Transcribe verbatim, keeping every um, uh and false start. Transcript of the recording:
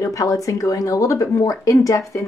Palettes and going a little bit more in depth in